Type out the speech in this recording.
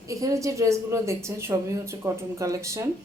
এখানে যে ড্রেসগুলো দেখছেন সবই হচ্ছে কটন কালেকশন।